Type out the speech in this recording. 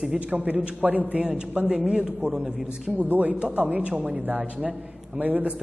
Vídeo que é um período de quarentena, de pandemia do coronavírus, que mudou aí totalmente a humanidade, né? A maioria das